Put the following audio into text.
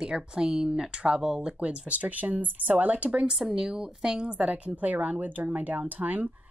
the airplane travel liquids restrictions. So I like to bring some new things that I can play around with during my downtime.